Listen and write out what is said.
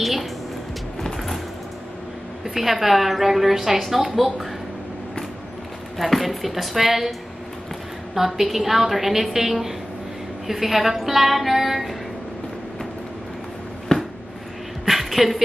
If you have a regular size notebook, that can fit as well. Not picking out or anything. If you have a planner, that can fit.